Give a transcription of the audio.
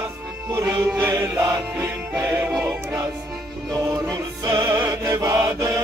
Cu râu de lacrimi pe obraz, cu dorul să te vadă.